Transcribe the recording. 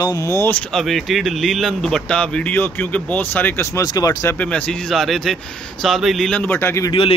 Most awaited linen dupatta video, क्योंकि बहुत सारे कस्टमर्स के व्हाट्सएप पे मैसेजेस आ रहे थे, साथ भाई लीलन दुपट्टा की वीडियो।